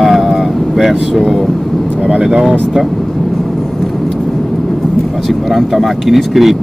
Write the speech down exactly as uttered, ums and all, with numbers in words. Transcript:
Verso la Valle d'Aosta, quasi quaranta macchine iscritte.